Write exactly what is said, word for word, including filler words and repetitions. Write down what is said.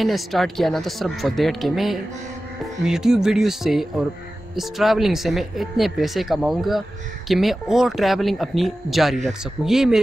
मैंने स्टार्ट किया ना तो सिर्फ फॉर that कि मैं यूट्यूब वीडियोस से और इस ट्रैवलिंग से मैं इतने पैसे कमाऊँगा कि मैं और ट्रैवलिंग अपनी जारी रख सकूँ। ये मेरे।